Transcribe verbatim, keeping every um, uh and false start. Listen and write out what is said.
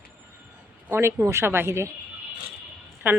অনেক মশা বাহিরে। ঠান্ডা।